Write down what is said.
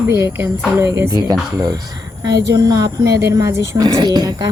বিয়ে ক্যান্সেল হয়ে গেছে। বিয়ে ক্যান্সেল হয়ে গেছে। এই জন্য আপনাদের মাঝে শুনছি।